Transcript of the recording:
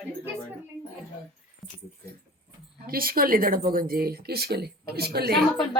ಕಿಶ್ಕೊಲ್ಲಿ ದೊಡ್ಡಪ್ಪ ಗೊಂಜಿ ಕಿಶ್ಕೊಲ್ಲಿ ಕಿಶ್ಕೊಲ್ಲಿ.